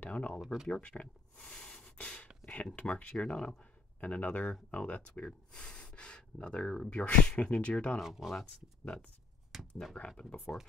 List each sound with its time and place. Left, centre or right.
0.0 s speech: left
0.4 s speech: centre
0.7 s speech: left
1.5 s a sound: centre
2.4 s speech: left
4.0 s speech: left
8.0 s speech: centre
9.5 s speech: centre
10.0 s speech: left